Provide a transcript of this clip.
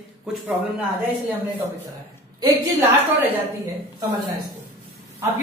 कुछ प्रॉब्लम ना आ जाए, इसलिए हमने टॉपिक चलाया है। एक चीज लास्ट और रह जाती है, समझना इसको। आप।